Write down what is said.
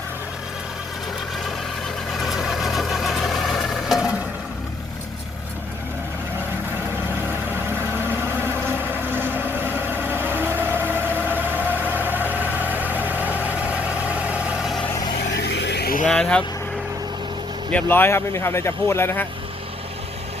ดูงานครับ เรียบร้อยครับ ไม่มีคำอะไรจะพูดแล้วนะฮะ